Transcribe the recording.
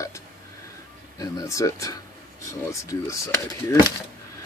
And that's it. So let's do this side here.